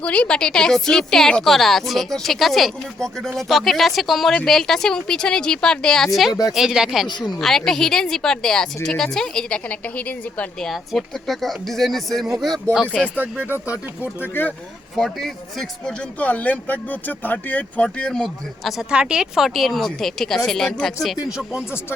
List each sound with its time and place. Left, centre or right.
0.0 s a woman's voice: centre
7.1 s speech: left
7.3 s a woman's voice: centre
9.6 s speech: left
10.6 s speech: centre
13.1 s speech: right
14.2 s speech: left
14.9 s speech: centre
16.1 s speech: left
18.6 s speech: centre